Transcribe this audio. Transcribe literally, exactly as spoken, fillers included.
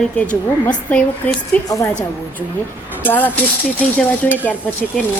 રીતે જુઓ, મસ્ત એવો ક્રિસ્પી અવાજ આવવો જોઈએ. તો આવા ક્રિસ્પી થઈ જવા જોઈએ. ત્યાર પછી તેને.